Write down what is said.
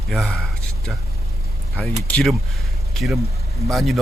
야, 진짜 다행히 기름 많이.